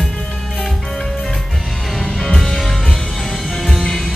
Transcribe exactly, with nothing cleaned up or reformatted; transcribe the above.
(no speech)